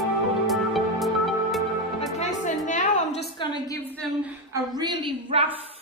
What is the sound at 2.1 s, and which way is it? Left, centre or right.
Music, left.